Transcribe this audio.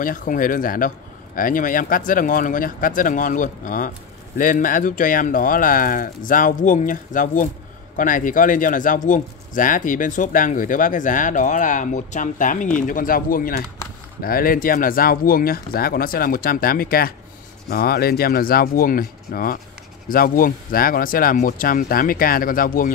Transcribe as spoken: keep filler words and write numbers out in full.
Nhá, không hề đơn giản đâu. Đấy, nhưng mà em cắt rất là ngon luôn nhá, cắt rất là ngon luôn. Đó. Lên mã giúp cho em đó là dao vuông nhá, dao vuông. Con này thì có lên cho em là dao vuông. Giá thì bên shop đang gửi tới bác cái giá đó là một trăm tám mươi nghìn cho con dao vuông như này. Đấy, lên cho em là dao vuông nhá, giá của nó sẽ là một trăm tám mươi k. Đó, lên cho em là dao vuông này, đó. Dao vuông, giá của nó sẽ là một trăm tám mươi k cho con dao vuông.